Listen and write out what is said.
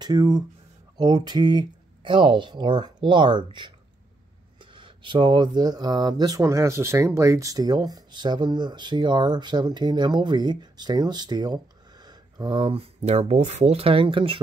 2OT L, or large. So this one has the same blade steel, 7CR17MOV stainless steel. They're both full tang construction.